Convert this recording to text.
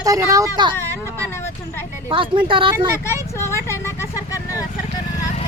तरी राहत का? अन्न पाण्या वाचून राहिलेले. 5 मिनिटं राहत नाही. त्यांना काहीच वाटाय नका सरकारनं.